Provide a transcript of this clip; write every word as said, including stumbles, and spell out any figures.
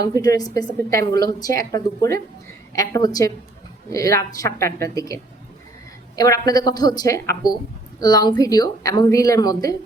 Long ভিডিওর specific টাইমগুলো হচ্ছে একটা দুপুরে, একটা হচ্ছে রাত সাতটা আটটার দিকে। এবার আপনাদের কথা হচ্ছে, আপু, লং ভিডিও এবং রিলের মধ্যে।